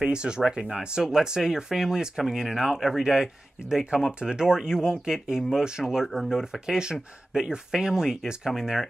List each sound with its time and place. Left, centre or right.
0.0 s speech: centre